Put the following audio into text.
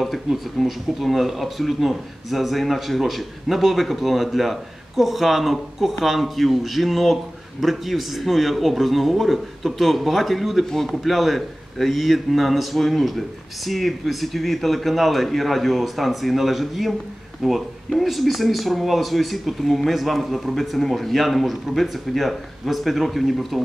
Втикнутися, тому що куплена абсолютно за інакші гроші. Вона була викуплена для коханок, коханків, жінок, братів, ну, я образно говорю. Тобто багаті люди купляли її на свої нужди. Всі сітьові телеканали і радіостанції належать їм. От. І вони собі самі сформували свою сітку, тому ми з вами туди пробитися не можемо. Я не можу пробитися, хоч я 25 років ніби в тому.